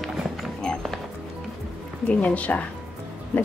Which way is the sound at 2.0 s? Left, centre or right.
Left.